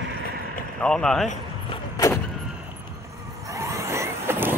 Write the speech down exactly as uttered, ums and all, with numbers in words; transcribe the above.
Ja, nej.